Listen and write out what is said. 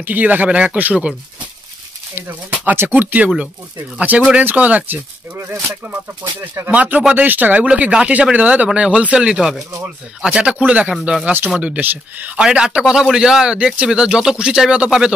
কি কি দেখাবেন, এক এক করে শুরু করুন। এই দেখুন। আচ্ছা, কুর্তি এগুলো। কুর্তি এগুলো। আচ্ছা, এগুলো রেঞ্জ কত থাকছে? এগুলো রেঞ্জ থাকলে মাত্র 45 টাকা। মাত্র 45 টাকা। এগুলো কি গাঁট হিসাবে নিতে হবে তো? মানে হোলসেল নিতে হবে? এগুলো হোলসেল। আচ্ছা, একটা খুলে দেখান কাস্টমারদের উদ্দেশ্যে। আর এটা একটা কথা বলি, যারা দেখছে যত খুশি চাইবে তত পাবে তো?